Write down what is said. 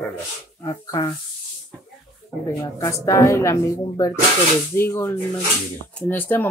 Acá. Ve, acá está el amigo Humberto que les digo. En este momento.